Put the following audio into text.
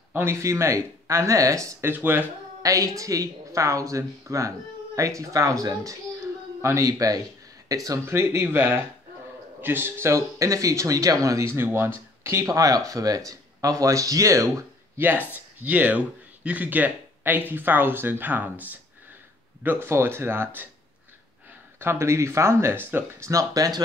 Only a few made. And this is worth 80,000 grand. 80,000 on eBay. It's completely rare. Just so in the future when you get one of these new ones, keep an eye out for it. Otherwise you, yes, you could get £80,000. Look forward to that. Can't believe you found this. Look, it's not bent or